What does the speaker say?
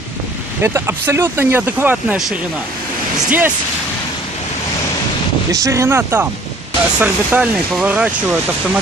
Это абсолютно неадекватная ширина. Здесь и ширина там. С орбитальной поворачивают автомобиль.